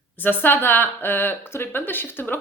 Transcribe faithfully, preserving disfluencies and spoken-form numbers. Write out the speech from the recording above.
Zasada, której będę się w tym roku